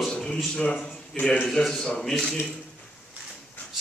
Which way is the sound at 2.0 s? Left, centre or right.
Centre.